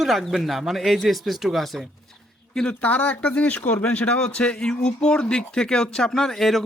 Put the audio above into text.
রাখবেন না, মানে এই যে স্পেসটুকু আছে। কিন্তু তারা একটা জিনিস করবেন, সেটা হচ্ছে এই উপর দিক থেকে হচ্ছে আপনার এরকম।